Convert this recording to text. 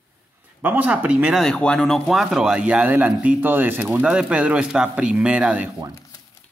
Vamos a Primera de Juan 1:4. Allá adelantito de Segunda de Pedro está Primera de Juan.